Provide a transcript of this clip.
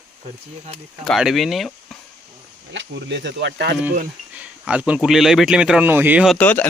काडवीने. कुर्लेच वाटतं आज पण. आज पण कुर्ले लय भेटले मित्रांनो. हे होतच.